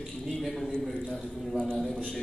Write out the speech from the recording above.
Kini nebo mwimwe bitanze kumenya Imana.